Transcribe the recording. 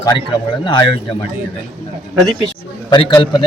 ಕಾರ್ಯಕ್ರಮಗಳನ್ನು ಆಯೋಜನೆ ಮಾಡಿದ್ದೇವೆ. ಪರಿಕಲ್ಪನೆ.